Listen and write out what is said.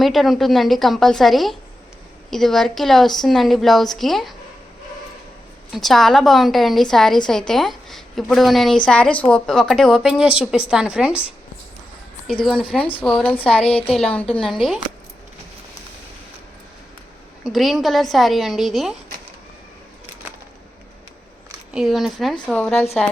Metre ఉంటుందండి compulsory. ఇది work ఇలా వస్తుందండి బ్లౌజ్కి. చాలా బాగుంటాయండి శారీస్ అయితే. ఇప్పుడు నేను ఈ శారీస్ ఒకటి ఓపెన్ చేసి చూపిస్తాను ఫ్రెండ్స్. ఇదిగోండి ఫ్రెండ్స్, ఓవరాల్ శారీ అయితే ఇలా ఉంటుందండి. గ్రీన్ కలర్ శారీ అండి ఇది. ఇదిగోండి ఫ్రెండ్స్, ఓవరాల్ శారీ.